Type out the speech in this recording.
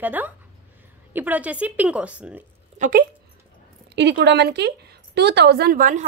కదా, ఇప్పుడు వచ్చేసి పింక్ వస్తుంది. ఓకే, ఇది కూడా మనకి 2100.